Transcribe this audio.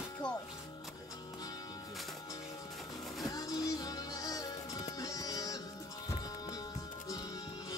Toy. Okay. Go get it.